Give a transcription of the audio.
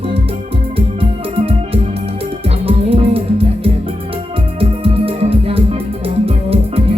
จะเมาจะแอน ก็ยังมองโลก